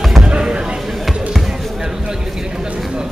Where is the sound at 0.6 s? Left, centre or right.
Centre.